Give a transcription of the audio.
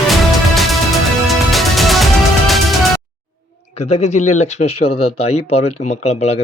ಗದಗ ಜಿಲ್ಲೆ ಲಕ್ಷ್ಮೇಶ್ವರದ ತಾಯಿ ಪಾರ್ವತಿ ಮಕ್ಕಳ ಬಳಗ.